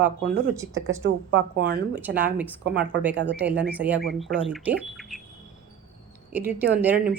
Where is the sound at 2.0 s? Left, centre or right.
Centre.